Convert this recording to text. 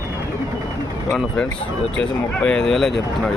చూడండి ఫ్రెండ్స్, ఇది వచ్చేసి 35,000 చెప్తున్నాడు.